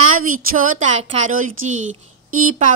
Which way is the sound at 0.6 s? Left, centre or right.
Right.